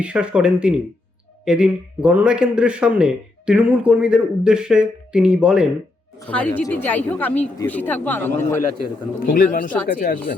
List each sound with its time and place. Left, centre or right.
0.0 s a man's voice: centre
9.2 s speech: left